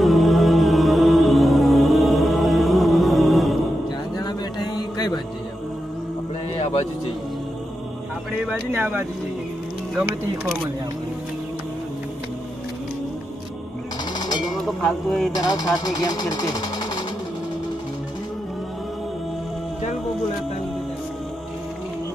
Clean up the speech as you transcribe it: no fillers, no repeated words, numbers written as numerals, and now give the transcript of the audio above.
ચાર જણા બેઠા हैं, કઈ બાજુ જઈએ? આપણે આ બાજુ જઈએ. આપણે એ બાજુ ને આ બાજુ જઈએ, ગમે તે શીખવા મળે આપણને. वो दोनों तो फालतू है, इधर आओ, साथ में गेम खेलते हैं। चल, वो बुलाता है।